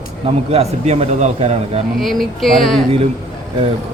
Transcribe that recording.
നമുക്ക് അക്സെപ്റ്റ് ചെയ്യാൻ പറ്റാത്ത ആൾക്കാരാണ്. കാരണം പല രീതിയിലും.